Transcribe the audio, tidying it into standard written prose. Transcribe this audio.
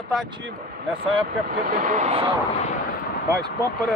Está ativa. Nessa época é porque tem pouco sal. Mas pâmpara.